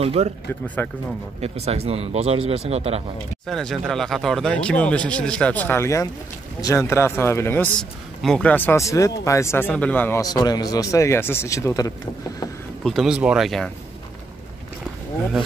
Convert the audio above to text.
01 78 00. 78 00. Bozoringiz bersin, katta rahmat. Sana Gentralar qatoridan 2015-yilda ishlab chiqarilgan Gentra avtomobilimiz. Мокрый asfalt свет, pozitsiyasini bilmadim, hozir so'raymiz do'stlar, egasi ichida o'tiribdi. Pultimiz bor ekan.